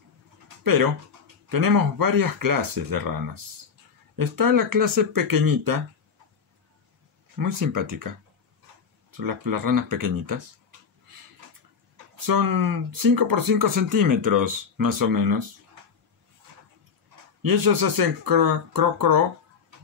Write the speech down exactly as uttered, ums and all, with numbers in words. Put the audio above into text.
Pero tenemos varias clases de ranas. Está la clase pequeñita, muy simpática. Son las, las ranas pequeñitas. Son cinco por cinco centímetros, más o menos. Y ellos hacen cro, cro, cro.